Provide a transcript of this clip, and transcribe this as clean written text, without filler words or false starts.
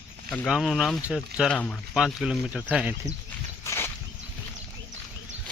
આ ગામનું નામ છે ચરામણ, 5 કિલોમીટર થાય અહીંથી.